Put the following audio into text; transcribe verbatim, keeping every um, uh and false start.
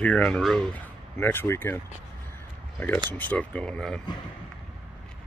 Here on the road next weekend, I got some stuff going on.